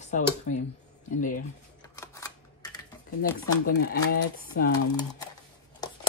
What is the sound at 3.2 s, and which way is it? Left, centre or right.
Speech, left.